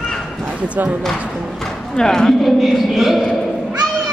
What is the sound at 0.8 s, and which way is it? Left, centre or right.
Speech, right.